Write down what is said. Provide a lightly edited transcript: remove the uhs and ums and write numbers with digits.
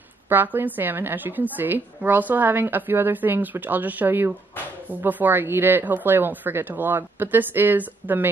Broccoli and salmon, as you can see. We're also having a few other things, which I'll just show you before I eat it. Hopefully I won't forget to vlog. But this is the main.